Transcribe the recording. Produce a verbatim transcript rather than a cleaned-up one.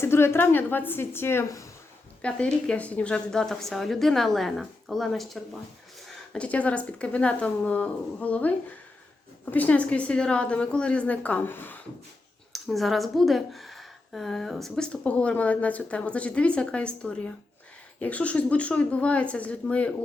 друге травня, двадцять п'ятий рік, я сьогодні вже в датах вся. Людина Олена, Олена Щербань. Значить, я зараз під кабінетом е, голови Опішнянської сільради Миколи Різника. Він зараз буде. Е, Особисто поговоримо на, на цю тему. Значить, дивіться, яка історія. Якщо щось будь-що відбувається з людьми у